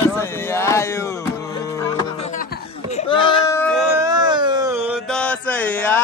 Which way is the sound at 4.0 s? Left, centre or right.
Centre.